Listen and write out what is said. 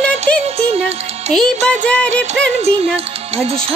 তিন তিনা, এই বাজারে প্রাণ বিনা আজ।